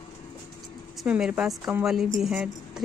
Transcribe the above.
इसमें मेरे पास कम वाली भी है।